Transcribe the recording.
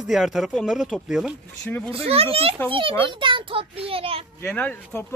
Diğer tarafı onları da toplayalım. Şimdi burada 130 tavuk var. Birden toplayalım. Genel toplam.